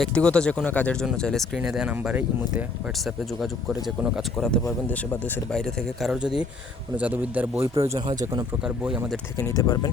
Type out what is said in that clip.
ব্যক্তিগত যে কোনো কাজের জন্য চাইলে স্ক্রিনে দেওয়া নাম্বারে ইমোতে হোয়াটসঅ্যাপে যোগাযোগ করে যে কোনো কাজ করাতে পারবেন। দেশে বা দেশের বাইরে থেকে কারোর যদি কোনো জাদুবিদ্যার বই প্রয়োজন হয়, যে কোনো প্রকার বই আমাদের থেকে নিতে পারবেন।